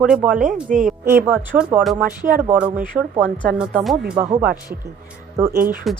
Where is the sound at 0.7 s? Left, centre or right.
Right.